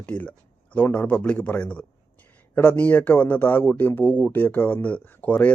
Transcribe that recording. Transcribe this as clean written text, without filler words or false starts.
പറ്റിയില്ല. അതുകൊണ്ടാണ് പബ്ലിക് പറയുന്നത്. എടാ, നീയൊക്കെ വന്ന് താകൂട്ടിയും പൂകൂട്ടിയൊക്കെ വന്ന് കുറേ.